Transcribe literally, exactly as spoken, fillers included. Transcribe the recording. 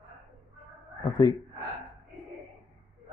Afrique.